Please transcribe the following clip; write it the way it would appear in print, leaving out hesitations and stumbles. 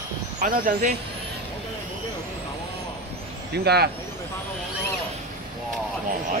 玩多陣先。點解啊？哇！